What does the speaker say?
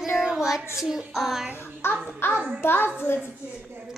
What you are. Up above.